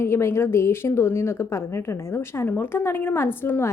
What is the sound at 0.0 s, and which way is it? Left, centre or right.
A woman's voice, left.